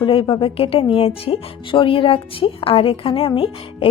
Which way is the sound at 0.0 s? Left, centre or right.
Left.